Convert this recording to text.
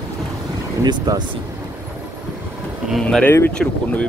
Iyi ni sitasiyo. Nareba ibiciro ukuntu.